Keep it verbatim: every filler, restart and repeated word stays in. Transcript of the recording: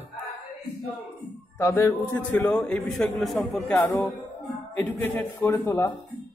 তাদের উচিত ছিল এই বিষয়গুলো সম্পর্কে আরও এডুকেটেড করে তোলা।